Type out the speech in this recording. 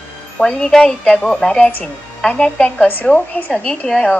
원리가 있다고 말하진 않았단 것으로 해석이 되어요.